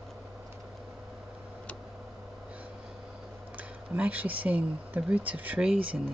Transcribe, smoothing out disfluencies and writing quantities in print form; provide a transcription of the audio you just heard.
I'm actually seeing the roots of trees in